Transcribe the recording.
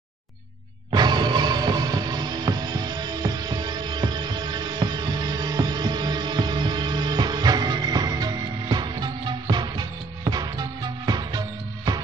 (no speech)